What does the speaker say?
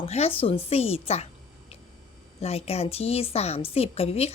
2504จ้ะ รายการที่ 30 กับพี่ๆ